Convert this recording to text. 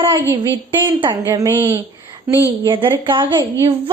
விட்டேன் தங்கமே. நீ எதற்காக